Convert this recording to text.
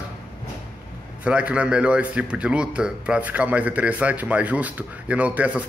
Será que não é melhor esse tipo de luta para ficar mais interessante, mais justo e não ter essas